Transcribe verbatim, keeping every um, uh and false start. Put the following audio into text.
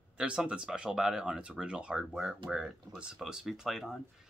There's something special about it on its original hardware where it was supposed to be played on.